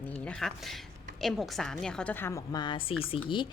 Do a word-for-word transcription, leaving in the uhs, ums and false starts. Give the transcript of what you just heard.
นี้นะคะ เอ็ม หกสิบสาม เนี่ยเขาจะทำออกมา สี่ สี